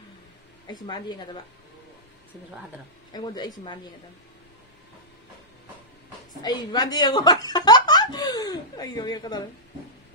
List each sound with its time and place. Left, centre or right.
0.7 s speech: centre
3.1 s speech: centre
6.4 s speech: centre